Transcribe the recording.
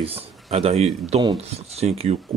And I don't think you.